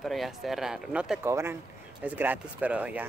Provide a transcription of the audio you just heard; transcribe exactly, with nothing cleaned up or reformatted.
Pero ya cerraron. No te cobran. Es gratis, pero ya.